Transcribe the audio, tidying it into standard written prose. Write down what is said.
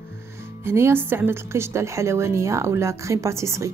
هنايا استعملت القشده الحلوانيه او la crème pâtissière.